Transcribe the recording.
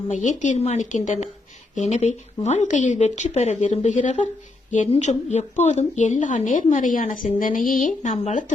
நம்மையே தீர்மானிக்கின்றன. எனவே வாழ்க்கையில் வெற்றி பெற விரும்புகிறவர் என்றும் எப்போதும் எல்லா நேர்மறையான சிந்தனையையே நாம் வளர்த்து.